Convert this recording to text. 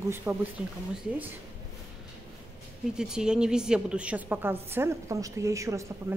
По-быстренькому здесь. Видите, я не везде буду сейчас показывать цены, потому что я еще раз напоминаю.